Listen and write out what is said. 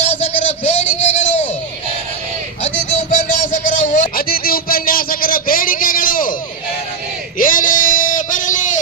ಉಪನ್ಯಾಸಕರ ಬೇಡಿಕೆಗಳು, ಅತಿಥಿ ಉಪನ್ಯಾಸಕರ ಬೇಡಿಕೆಗಳು ಏನೇ ಬರಲಿ.